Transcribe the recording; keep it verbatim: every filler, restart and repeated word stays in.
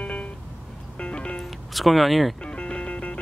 What's going on here?